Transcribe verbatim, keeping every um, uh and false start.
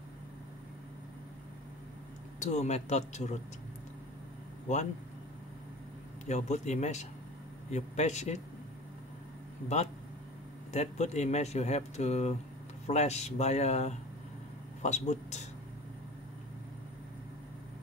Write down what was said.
Two methods to root. One, your boot image, you patch it, but that boot image you have to flash via fastboot.